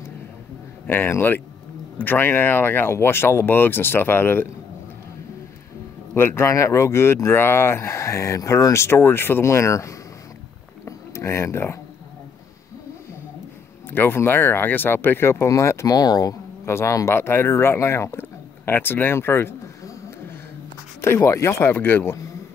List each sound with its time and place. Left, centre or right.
0.8 s speech: left
6.1 s speech: left
10.9 s a sound: left
13.8 s speech: left
16.0 s speech: left
16.6 s speech: left
21.0 s speech: left
21.7 s speech: left